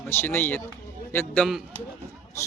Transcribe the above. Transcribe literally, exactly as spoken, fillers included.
म्हशी नाही आहेत एकदम.